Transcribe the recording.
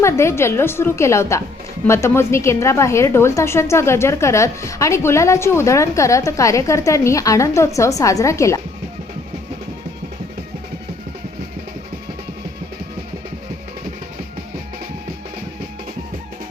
मध्ये जल्लोष सुरू केला होता. मतमोजणी केंद्राबाहेर ढोलताशांचा गजर करत आणि गुलालाची उधळण करत कार्यकर्त्यांनी आनंदोत्सव साजरा केला.